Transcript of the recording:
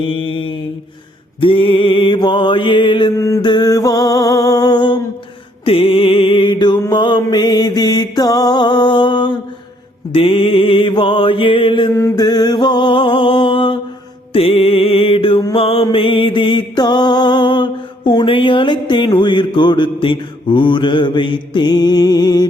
தேவா எழுந்து வா, தேடும் அமைதி தா. தேவா எழுந்து வா, தேடும் அமைதி தா. உன்னை அழைத்தேன், உயிர் கொடுத்தேன், உறவை தேடி.